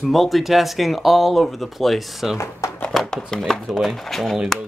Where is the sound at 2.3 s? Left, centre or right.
Left.